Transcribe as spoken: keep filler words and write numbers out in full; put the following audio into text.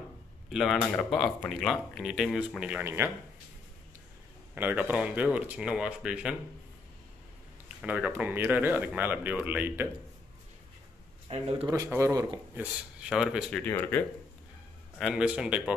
இல்லை வேணாங்கிறப்ப ஆஃப் பண்ணிக்கலாம். Any time use பண்ணிக்கலாம் நீங்கள். அண்ட் அதுக்கப்புறம் வந்து ஒரு சின்ன wash basin. And அதுக்கப்புறம் மிரரு, அதுக்கு மேலே அப்படியே ஒரு லைட்டு. அண்ட் அதுக்கப்புறம் ஷவரும் இருக்கும். எஸ், ஷவர் ஃபெசிலிட்டியும் இருக்குது. And western type of.